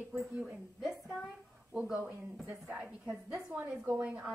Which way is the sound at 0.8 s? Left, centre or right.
Centre.